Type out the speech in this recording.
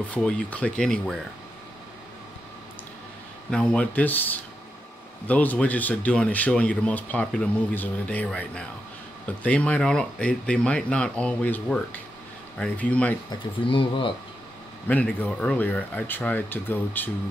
Before you click anywhere. Now what those widgets are doing is showing you the most popular movies of the day right now, but they might not always work. All right, if you might, like if we move up a minute ago earlier, I tried to go to